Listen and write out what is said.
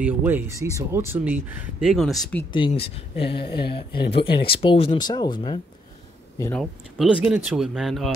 Away. See, so ultimately they're gonna speak things and expose themselves, man. You know, but let's get into it, man.